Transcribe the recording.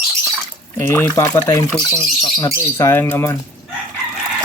Eh, papatayin po itong kak na to eh. Sayang naman.